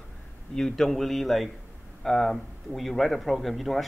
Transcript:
You don't really like, when you write a program, you don't